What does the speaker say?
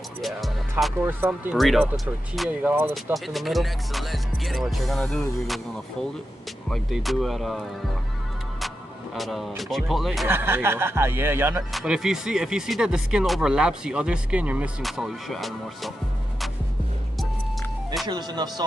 Yeah, like a taco or something. Burrito. You got the tortilla, you got all the stuff in the middle. And what you're going to do is you're just going to fold it like they do at a Chipotle. Yeah, there you go. Yeah, you all know. But if you see that the skin overlaps the other skin, you're missing salt. You should add more salt. Make sure there's enough salt.